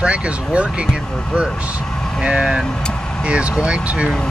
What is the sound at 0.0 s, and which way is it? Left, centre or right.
Speech, centre.